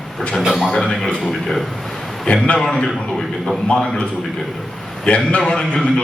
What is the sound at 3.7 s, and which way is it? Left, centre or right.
Speech, left.